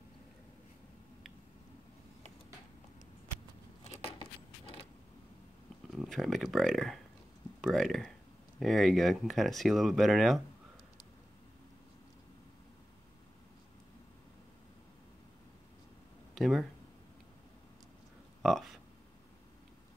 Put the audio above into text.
I'm trying to make it brighter. Brighter. There you go. You can kind of see a little bit better now. Dimmer. Off.